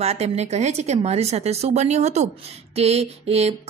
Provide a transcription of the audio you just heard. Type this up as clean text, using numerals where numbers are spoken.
વાત એમને કહે છે કે મારી સાથે શું બન્યું હતું કે એ.